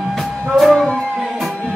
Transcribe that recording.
No.